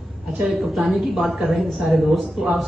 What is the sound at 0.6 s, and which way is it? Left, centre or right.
A man's voice, centre.